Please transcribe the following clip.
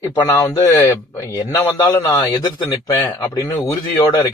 இப்ப நான் வந்து என்ன வந்தாலும் நான் எதிர்த்து நிப்பேன் அப்படின்னு உறுதியோட.